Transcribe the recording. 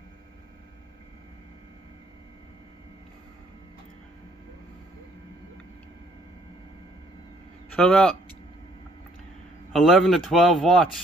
So about 11 to 12 watts.